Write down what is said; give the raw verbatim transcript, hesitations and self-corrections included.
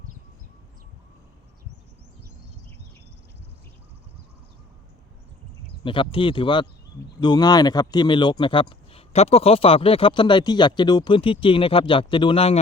นะครับที่ถือว่า ดูง่ายนะครับที่ไม่รกนะครับ ครับก็ขอฝากด้วยนะครับท่านใดที่อยากจะดูพื้นที่จริงนะครับ อยากจะดูหน้างาน